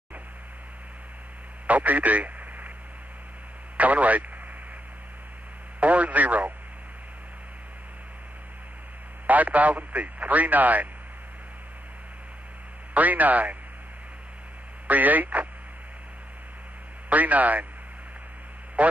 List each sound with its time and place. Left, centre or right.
1.7 s a man's voice: right
3.7 s speech: right
5.8 s speech: right
9.3 s speech: right
12.9 s speech: right
14.9 s speech: right
17.1 s speech: right
18.8 s a man's voice: right